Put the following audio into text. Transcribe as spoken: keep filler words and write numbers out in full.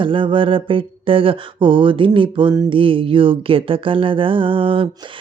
కలవరపెట్టగా ఓదిని పొంది యోగ్యత కలదా?